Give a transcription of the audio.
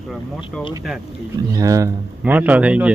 મોટો વધારે થઈ ગયો. હા, મોટો થઈ ગયો.